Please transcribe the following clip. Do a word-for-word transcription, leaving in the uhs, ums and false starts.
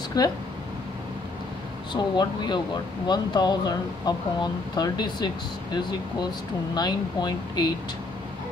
Square. So what we have got, one thousand upon thirty-six is equals to nine point eight.